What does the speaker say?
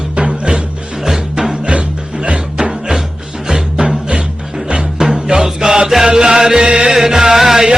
Yozgat ellerine.